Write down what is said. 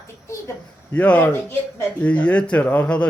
Diktiydim. Ya Ben de yetmediydim. Yeter arkadaş.